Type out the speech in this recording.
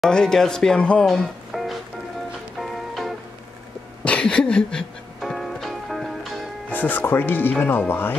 Oh, hey Gatsby, I'm home. Is this corgi even alive?